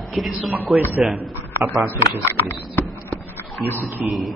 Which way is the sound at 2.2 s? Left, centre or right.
Left.